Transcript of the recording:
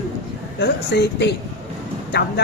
เออสถิติ จำได้